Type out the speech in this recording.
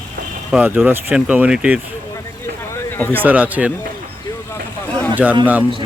বা জোরাস্ট্রিয়ান কমিউনিটির অফিসার আছেন, যার নাম